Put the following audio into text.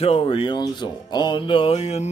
Torion, so under your.